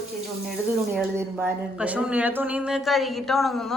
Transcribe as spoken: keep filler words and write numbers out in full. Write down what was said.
ഉണ്ണിയുടെ തുണികൾ തീരുമാനുണ്ട്. പക്ഷെ ഉണ്ണിയുടെ തുണി ഇന്ന് കഴുകിട്ട് ഉണങ്ങുന്നു.